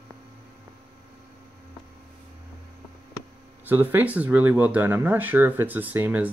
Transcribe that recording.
So the face is really well done. I'm not sure if it's the same as